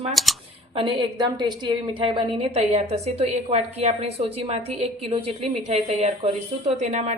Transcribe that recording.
અને એકદમ ટેસ્ટી એવી મીઠાઈ બનીને તૈયાર થશે. તો એક વાટકી આપણે સોજીમાંથી 1 કિલો જેટલી મીઠાઈ તૈયાર કરીશું. તો તેના માટે